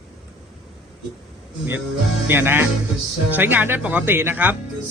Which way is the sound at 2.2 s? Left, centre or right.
Centre.